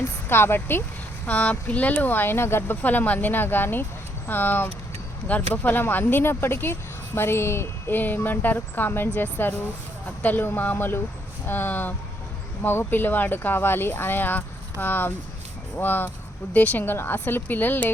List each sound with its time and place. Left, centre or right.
0.0 s a woman's voice: left
1.3 s speech: left
2.8 s speech: left
7.9 s speech: left